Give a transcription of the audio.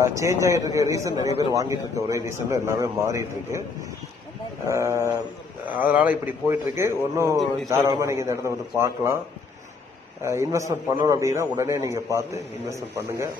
Change ஆகிட்டு இருக்க reason நிறைய பேர் வாங்கிட்டு இருக்க ஒரே ரீசன் எல்லாமே மாறிட்டு இருக்கு. அதனால இப்படி போயிட்டு இருக்கு. ஒன்றும் தாராளமாக நீங்கள் இந்த இடத்த வந்து பார்க்கலாம். இன்வெஸ்ட்மெண்ட் பண்ணணும் அப்படின்னா உடனே நீங்கள் பார்த்து இன்வெஸ்ட்மெண்ட் பண்ணுங்க.